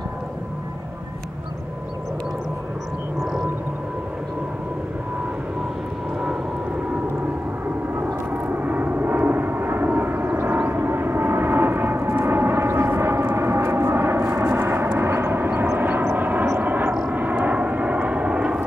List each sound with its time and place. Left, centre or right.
7.6 s vehicle: right
12.2 s gong: right
13.9 s vehicle: right; by 18.6 s centre